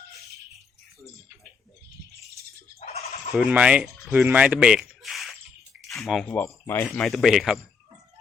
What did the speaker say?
พื้นไม้ตะเบก มองเขาบอกไม้ตะเบกครับ